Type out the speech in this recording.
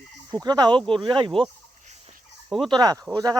ফুকরা তাও গরুয়ে খাইব। ওগু তো রাখ, ও জায়গা।